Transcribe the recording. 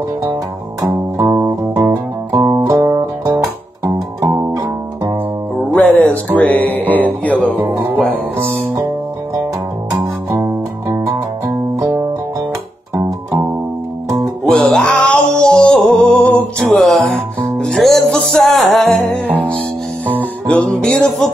Red is gray and yellow white. Well, I woke to a dreadful sight. Those beautiful